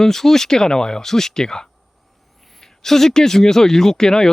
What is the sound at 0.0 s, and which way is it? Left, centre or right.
Speech, centre.